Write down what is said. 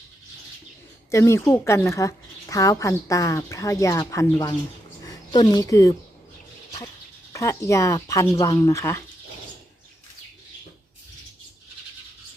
จะมีคู่กันนะคะ เท้าพันตาพระยาพันวัง ต้นนี้คือ พระยาพันวังนะคะ